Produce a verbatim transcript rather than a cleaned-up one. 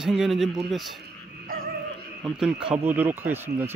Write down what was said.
생겼는지 모르겠어요. 아무튼 가보도록 하겠습니다.